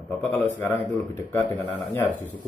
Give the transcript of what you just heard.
Bapak kalau sekarang itu lebih dekat dengan anaknya harus disyukuri.